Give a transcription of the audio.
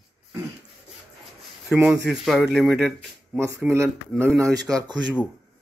Fimon seeds private limited, muskmelon, नवीन आविष्कार खुशबू.